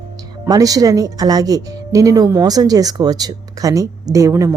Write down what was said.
మనుషులని అలాగే నిన్ను నువ్వు మోసం చేసుకోవచ్చు, కానీ దేవుని